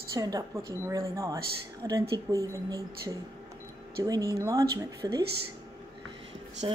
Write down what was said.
Turned up looking really nice. I don't think we even need to do any enlargement for this. So.